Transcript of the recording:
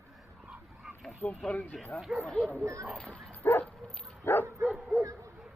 Atom karınca ya. Maşallah.